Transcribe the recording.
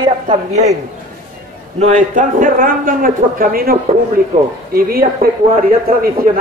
También nos están cerrando nuestros caminos públicos y vías pecuarias tradicionales.